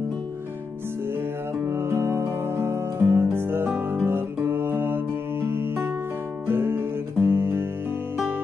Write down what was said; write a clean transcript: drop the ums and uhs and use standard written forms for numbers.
Se avanzano i malvagi per